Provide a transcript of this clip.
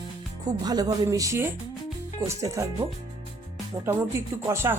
খুব ভালোভাবে মিশিয়ে কষতে থাকবো। মোটামুটি একটু কষা।